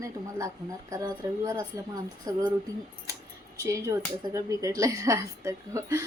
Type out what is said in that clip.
नाही तुम्हाला दाखवणार, कारण आज रविवार असल्यामुळे आमचं सगळं रुटीन चेंज होतं, सगळं बिघडलेलं असतं.